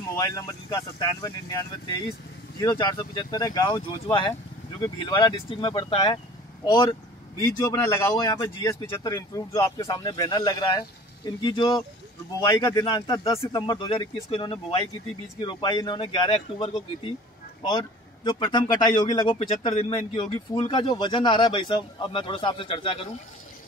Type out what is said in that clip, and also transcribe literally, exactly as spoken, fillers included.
Mobile number इनका सत्तानवे निन्यानवे तेईस जीरो चार सौ पचहत्तर है। गांव जोजवा है जो कि भीलवाड़ा डिस्ट्रिक्ट में पड़ता है। और बीज जो अपना लगा हुआ है यहाँ पे जी एस पिछहत्तर इम्प्रूव जो आपके सामने बैनर लग रहा है, इनकी जो बुवाई का दिनांक था दस सितंबर दो हज़ार इक्कीस को इन्होंने बुवाई की थी। बीज की रोपाई इन्होंने ग्यारह अक्टूबर को की थी और जो प्रथम कटाई होगी लगभग पचहत्तर दिन में इनकी होगी। फूल का जो वजन आ रहा है भाई साहब, अब मैं थोड़ा सा आपसे चर्चा करूं।